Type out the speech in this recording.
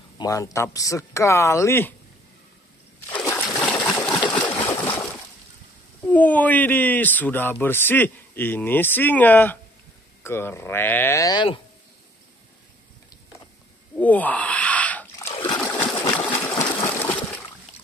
Mantap sekali. Wih, sudah bersih. Ini singa. Keren. Wah.